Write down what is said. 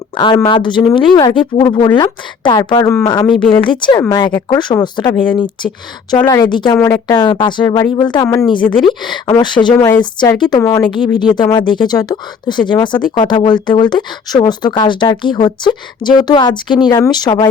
আর মা দুজনে মিলেই আর কি পুর ভরলাম। তারপর আমি বেলে দিচ্ছি আর মা এক এক করে সমস্তটা ভেজে নিচ্ছে। চলো, আর এদিকে আমার একটা পাশের বাড়ি বলতে আমার নিজেদেরই আমার সেজো মা এসছে আর কি। তোমরা অনেকেই ভিডিওতে আমরা দেখেছো হয়তো। তো সেজমার সাথেই কথা বলতে বলতে সমস্ত কাজটা আর কি হচ্ছে। যেহেতু আজকে নিরামিষ সবাই।